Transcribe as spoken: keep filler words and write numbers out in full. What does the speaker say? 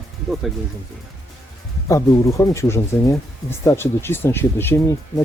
do tego urządzenia. Aby uruchomić urządzenie, wystarczy docisnąć je do ziemi.